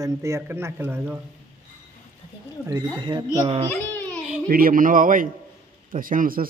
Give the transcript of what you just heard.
તૈયાર કરી નાખેલો છે. જો આવી રીતે છે. તો વિડીયોમાં નવા હોય તો ચેનલ.